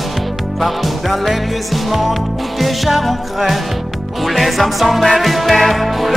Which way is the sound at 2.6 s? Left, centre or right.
Centre.